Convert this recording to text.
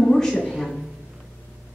Worship him.